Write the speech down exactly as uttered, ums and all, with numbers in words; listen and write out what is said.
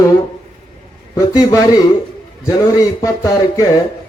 ಪ್ರತಿ ಬಾರಿ ಜನವರಿ ಇಪ್ಪತ್ತಾರಕ್ಕೆ.